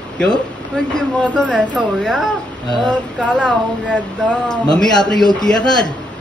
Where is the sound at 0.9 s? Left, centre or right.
Centre.